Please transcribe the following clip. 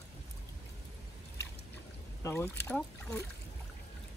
Trời ơi, khóc.